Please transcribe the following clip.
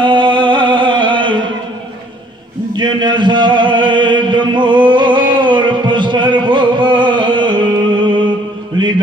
جنازه د مور په سترګو.